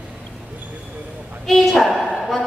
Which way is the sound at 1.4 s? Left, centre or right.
Centre.